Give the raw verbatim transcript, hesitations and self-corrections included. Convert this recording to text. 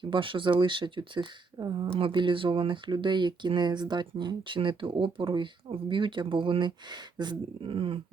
Хіба що залишать у цих е, мобілізованих людей, які не здатні чинити опору, їх вб'ють, або вони з- ну,